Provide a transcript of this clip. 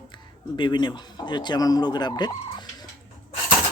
Baby নেব। এই হচ্ছে আমার মোরগের আপডেট।